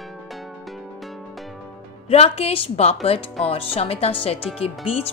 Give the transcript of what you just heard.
राकेश बापट और शमिता शेट्टी के बीच।